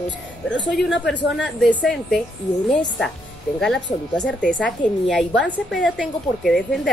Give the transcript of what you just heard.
Pero soy una persona decente y honesta. Tenga la absoluta certeza que ni a Iván Cepeda tengo por qué defender.